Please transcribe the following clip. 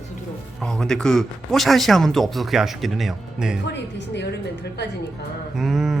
부드러워. 아, 근데 그 뽀샤시함은 또 없어서 그게 아쉽기는 해요. 네. 털이 대신에 여름엔 덜 빠지니까.